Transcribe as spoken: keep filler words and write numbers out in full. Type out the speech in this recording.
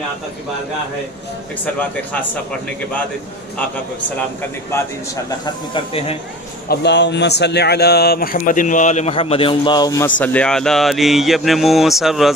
आका की बारगाह है, एक सलवात ख़ासा पढ़ने के बाद आका को सलाम करने के बाद इंशाअल्लाह ख़त्म करते हैं। अल्लाहुम्मा सल्लि अला मुहम्मदिन व आलि मुहम्मदिन, अल्लाहुम्मा सल्लि अला अली इब्न मूसा।